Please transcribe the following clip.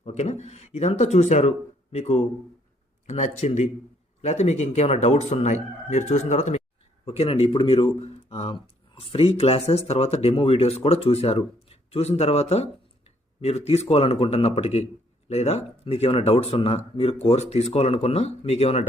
ఓకేనా? ఇదంతా చూశారు, మీకు నచ్చింది, లేకపోతే మీకు ఇంకేమైనా డౌట్స్ ఉన్నాయి మీరు చూసిన తర్వాత. ఓకేనండి. ఇప్పుడు మీరు ఫ్రీ క్లాసెస్ తర్వాత డెమో వీడియోస్ కూడా చూశారు. చూసిన తర్వాత మీరు తీసుకోవాలనుకుంటున్నప్పటికీ, లేదా మీకు ఏమైనా డౌట్స్ ఉన్నా, మీరు కోర్స్ తీసుకోవాలనుకున్నా మీకు ఏమైనా.